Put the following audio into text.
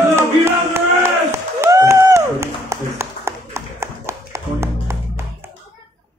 Lucky Lazarus!